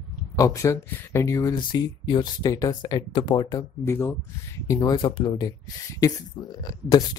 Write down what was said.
option and you will see your status at the bottom below invoice uploaded. If the